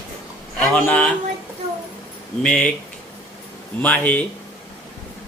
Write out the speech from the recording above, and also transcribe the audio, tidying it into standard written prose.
Ahana, Megh, Mahi.